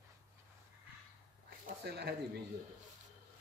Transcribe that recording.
الفصيله هذه من جات.